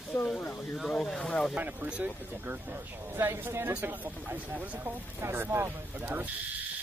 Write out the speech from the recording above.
So we're out here, bro. We're out here. Kind of Prusik. It's a girth hitch. Is that your standard? Looks like a fucking Prusik. What is it called? Kind of small, but a girth.